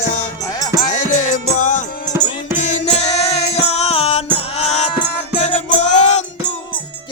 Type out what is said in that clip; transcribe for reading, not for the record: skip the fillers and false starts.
আরে বন্ধু বিনে অনাথের বন্ধু।